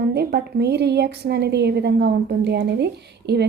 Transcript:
But me reaction అనేది ఏ విధంగా ఉంటుంది అనేది ఈ.